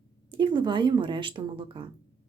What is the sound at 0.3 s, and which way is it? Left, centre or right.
A woman's voice, centre.